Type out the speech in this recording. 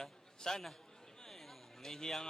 Sana. Ay, nahihiya nga.